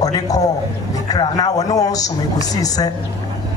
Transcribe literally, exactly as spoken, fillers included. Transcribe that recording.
Ɔde kɔɔ ne kra na wɔne wɔn som kɔsii sɛ.